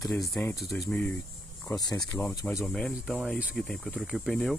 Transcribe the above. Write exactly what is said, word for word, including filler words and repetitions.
trezentos, dois mil e quatrocentos quilômetros mais ou menos. Então é isso que tem, porque eu troquei o pneu.